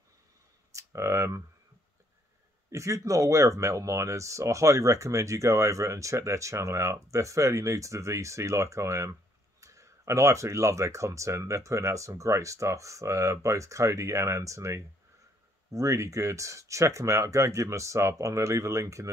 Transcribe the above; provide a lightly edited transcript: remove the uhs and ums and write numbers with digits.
If you're not aware of Metalminers, I highly recommend you go over and check their channel out. They're fairly new to the VC like I am. And I absolutely love their content. They're putting out some great stuff, both Cody and Anthony. Really good. Check them out. Go and give them a sub. I'm going to leave a link in the